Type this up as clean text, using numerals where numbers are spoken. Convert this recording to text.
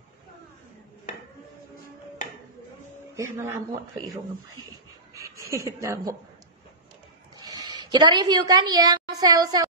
Ya, ngelamuk irung. Ngamuk. Kita reviewkan yang sel-sel.